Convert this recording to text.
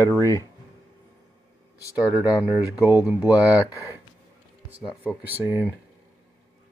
Battery. Starter down there is gold and black. It's not focusing.